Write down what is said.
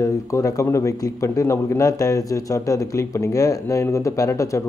இருக்கும். Recommend by click பண்ணிட்டு நம்மளுக்கு என்ன தேவை சார்ட்டு அதை கிளிக் பண்ணிங்க. நான் எனக்கு வந்து பேரட்டோ சார்ட்.